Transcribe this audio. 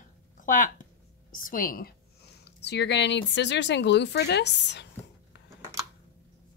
Clap, swing. So you're going to need scissors and glue for this.